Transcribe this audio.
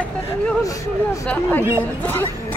Yo honno tun lanɗa.